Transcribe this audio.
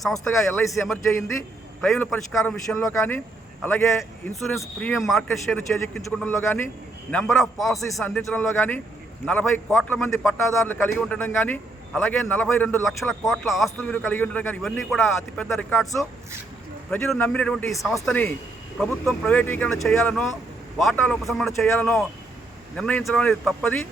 సంస్థగా LIC emerge అయింది. క్లెయిముల పరిష్కారం విషయంలో కానీ, అలాగే insurance premium market share చేజిక్కించుకోవడంలో కానీ, number of policies అందించడంలో కానీ, 40 కోట్ల మంది పట్టాదారులు కలిగి ఉండడం కానీ, అలాగే 42 లక్షల కోట్ల ఆస్తులు విలువ కలిగి ఉండడం కానీ, ఇవన్నీ కూడా అతిపెద్ద రికార్డ్స్. ప్రజలు నమ్మినటువంటి ఈ సంస్థని ప్రభుత్వం ప్రైవేటీకరణ చేయాలనో, వాటాల ఉపసంహరణ చేయాలనో నిర్ణయించడం అనేది తప్పది.